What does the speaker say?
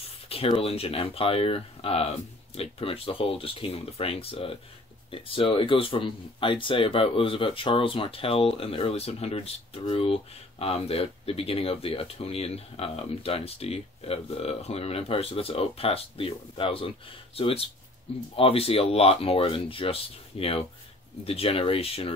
Carolingian Empire, like pretty much the whole just Kingdom of the Franks. So it goes from, I'd say, it was about Charles Martel in the early 700s through the beginning of the Ottonian dynasty of the Holy Roman Empire. So that's past the year 1000. So it's obviously a lot more than just, you know, the generation.